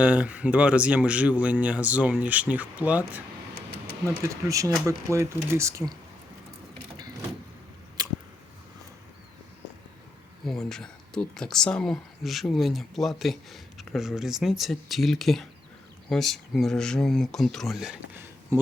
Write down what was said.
Два роз'єми живлення зовнішніх плат на підключення бекплейту дисків. Отже, тут так само живлення плати, кажу, різниця тільки ось в мережевому контролері.